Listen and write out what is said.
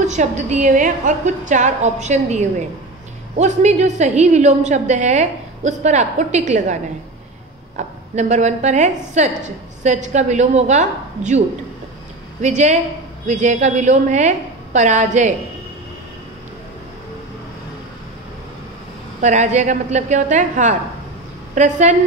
कुछ शब्द दिए हुए हैं और कुछ चार ऑप्शन दिए हुए हैं, उसमें जो सही विलोम शब्द है उस पर आपको टिक लगाना है। अब नंबर 1 पर है सच, सच का विलोम होगा झूठ। विजय, विजय का विलोम है पराजय, पराजय का मतलब क्या होता है? हार। प्रसन्न।